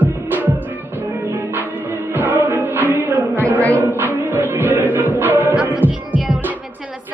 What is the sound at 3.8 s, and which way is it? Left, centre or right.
Music, right.